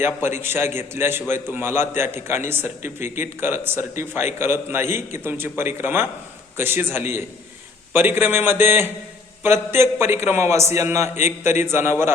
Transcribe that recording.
या परीक्षा घेतल्याशिवाय तुम्हाला त्या ठिकाणी सर्टिफाय करत नाही की तुमची परिक्रमा कशी झाली आहे. परिक्रमेमध्ये प्रत्येक परिक्रमावासियांना एक तरी जनावर.